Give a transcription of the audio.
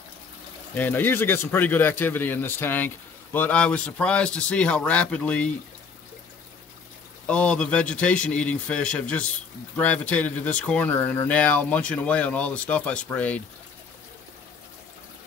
And I usually get some pretty good activity in this tank, but I was surprised to see how rapidly all the vegetation eating fish have just gravitated to this corner and are now munching away on all the stuff I sprayed.